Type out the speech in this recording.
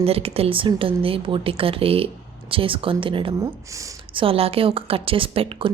అందరికీ తెలిసి ఉంటుంది బోటి కర్రీ చేసుకొని తినడము. సో అలాగే ఒక కట్ చేసి పెట్టుకున్న.